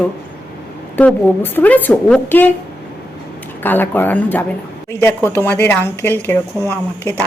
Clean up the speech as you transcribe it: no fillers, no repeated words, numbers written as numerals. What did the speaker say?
তবুও বুঝতে পেরেছো, ওকে কালার করানো যাবে না। ওই দেখো তোমাদের আঙ্কেল কিরকম আমাকে।